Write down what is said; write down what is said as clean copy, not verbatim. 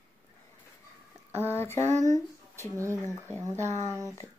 전 지금 있는 그 영상.